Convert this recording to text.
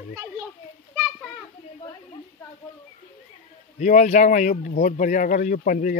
ये वाली जगह में ये बहुत बढ़िया, अगर ये पनपी।